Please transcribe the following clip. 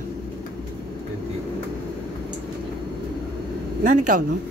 20. Nani kaw, no?